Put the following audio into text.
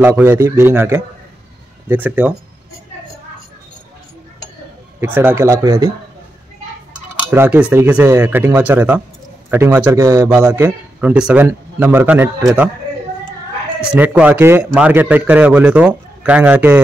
Lock हो जाती bearing आके, देख सकते हो एक साइड आके लॉक हो जाती। फिर आके इस तरीके से कटिंग वाचर रहता, कटिंग वाचर के बाद आके 27 नंबर का नेट रहता। इस नेट को आके मार के टाइट करे बोले तो क्रैंक आके।